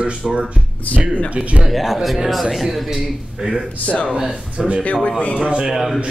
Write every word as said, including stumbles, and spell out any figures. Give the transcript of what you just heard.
Storage, No. You, did you? But Yeah, that's what I was saying. now it's gonna be ain't it? So sediment. It's gonna be a It would be- pond. Yeah.